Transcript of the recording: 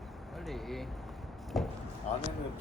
빨리. 안에는.